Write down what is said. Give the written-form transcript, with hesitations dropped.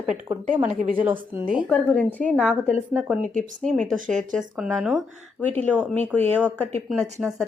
పెట్టుకుంటే మనకి విజిల్ వస్తుంది. కుక్కర్ గురించి నాకు తెలిసిన కొన్ని టిప్స్ని మీతో షేర్ చేసుకున్నాను. వీటిలో మీకు ఏ ఒక్క టిప్ నచ్చినా సరే.